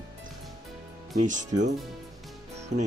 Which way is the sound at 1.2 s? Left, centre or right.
Right.